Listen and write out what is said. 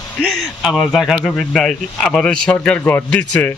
আমার জায়গা জমি নাই, আমাদের সরকার ঘর দিচ্ছে।